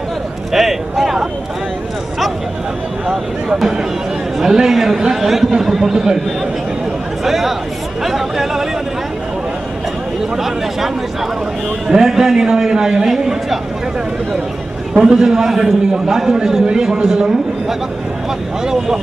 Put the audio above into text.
வெள்ளை நிறத்தில் கருப்பு கருப்பு பொட்டுக்கள். கிரேட் இன வகை நாய்களை கொண்டு செல்லுமாறு கேட்டுக்கொள்கிறோம். காட்சி வளையத்துக்கு வெளியே கொண்டு செல்லவும்.